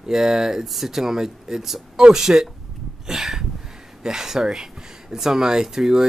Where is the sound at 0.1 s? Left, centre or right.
Centre.